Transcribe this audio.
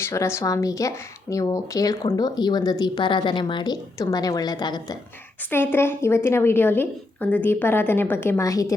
ಸ್ವಾಮಿಗೆ ನೀವು ಕೇಳಿಕೊಂಡು ಈ ಒಂದು ದೀಪಾರಾಧನೆ ಮಾಡಿ ತುಂಬಾ ಒಳ್ಳೆಯದಾಗುತ್ತೆ. ಸ್ನೇಹಿತರೆ, ಇವತ್ತಿನ ವಿಡಿಯೋಲಿ ಒಂದು ದೀಪಾರಾಧನೆ ಬಗ್ಗೆ ಮಾಹಿತಿ.